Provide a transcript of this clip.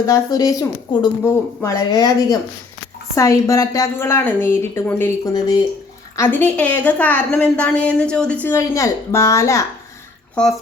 സുരേഷും കുടുംബവും വളരെയധികം സൈബർ അറ്റാക്കുകളാണ് നേരിട്ട് കൊണ്ടിരിക്കുന്നത്. അതിന് ഏക കാരണം എന്താണ് എന്ന് ചോദിച്ചു കഴിഞ്ഞാൽ ബാല.